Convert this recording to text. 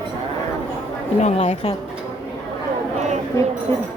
พี่น้องหลายค่ะ ปึ๊บปึ๊บ